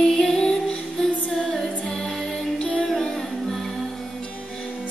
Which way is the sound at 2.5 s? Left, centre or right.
Left.